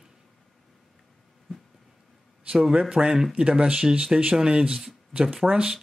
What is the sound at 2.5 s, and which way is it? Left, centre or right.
Speech, centre.